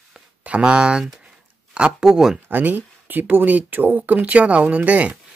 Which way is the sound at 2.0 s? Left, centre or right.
Centre.